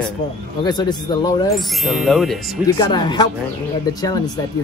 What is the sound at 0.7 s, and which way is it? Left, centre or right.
Wind chime, centre.